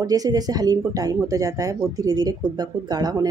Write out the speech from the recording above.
और जैसे जैसे हलीम को टाइम होता जाता है वो धीरे धीरे खुद ब खुद गाढ़ा होने।